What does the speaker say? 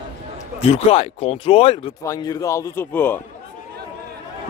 Gürkay kontrol. Rıdvan girdi, aldı topu.